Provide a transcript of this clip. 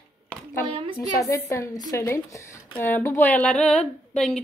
Tamam, müsaade et ben söyleyeyim. Bu boyaları ben.